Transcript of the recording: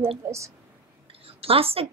Rivers. Plastic.